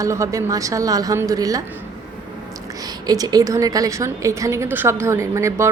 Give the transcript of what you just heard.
ভালো হবে মাশাআল্লাহ, আলহামদুলিল্লাহ। এই যে এই ধরনের কালেকশন এইখানে কিন্তু সব ধরনের, মানে বড়।